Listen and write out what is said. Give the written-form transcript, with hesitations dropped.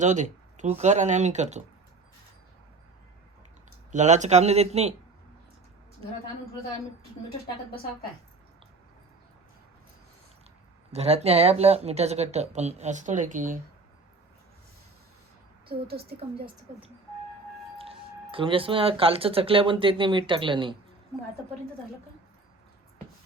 जाऊ दे, तू कर आणि आम्ही करतो. लढाचं काम नाही देत नाही. घरात आणून थोडं मीठच टाकत बसावं काय? घरात नाही आहे आपल्या मिठाचं कट्ट, पण असं थोडं आहे की. ते होत असते कमी जास्त कधी. कमी जास्त म्हणजे कालचं चकल्या पण देत नाही, मीठ टाकलं नाही. मग आतापर्यंत झालं का?